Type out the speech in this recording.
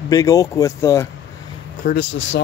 Big oak with Curtis's saw.